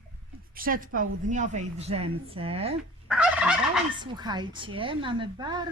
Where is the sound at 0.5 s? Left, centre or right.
Right.